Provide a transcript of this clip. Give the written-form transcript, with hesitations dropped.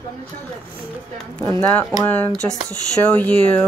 And that one, just to show you.